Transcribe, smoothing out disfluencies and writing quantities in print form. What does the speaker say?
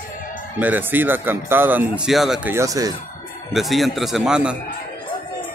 Merecida, cantada, anunciada, que ya se decía entre semanas.